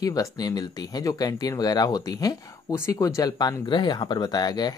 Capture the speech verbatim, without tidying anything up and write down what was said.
की वस्तुएं मिलती हैं, जो कैंटीन वगैरह होती हैं, उसी को जलपान गृह यहाँ पर बताया गया है।